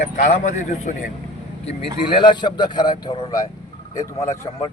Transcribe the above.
काळामध्ये दिसून येईल की मी दिलेला शब्द खरा ठरवला आहे, हे तुम्हाला 100.